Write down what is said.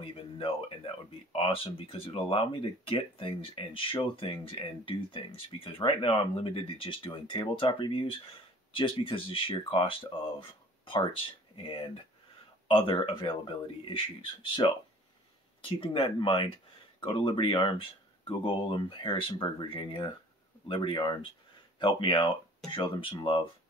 Even know, and that would be awesome because it'll allow me to get things and show things and do things, because right now I'm limited to just doing tabletop reviews just because of the sheer cost of parts and other availability issues. So keeping that in mind, go to Liberty Arms, Google them, Harrisonburg, Virginia, Liberty Arms. Help me out, show them some love.